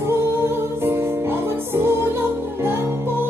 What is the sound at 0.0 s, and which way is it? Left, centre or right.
Music, right.